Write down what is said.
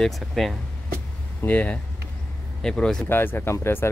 देख सकते हैं ये है ये प्रोसेस का, इसका कंप्रेसर।